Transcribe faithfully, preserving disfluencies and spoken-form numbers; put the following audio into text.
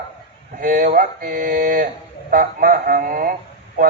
เทวเก ตะมหัง